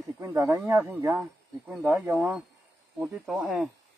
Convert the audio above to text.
Sikuinda nga ñá xingia, sikuinda yao, un tito en.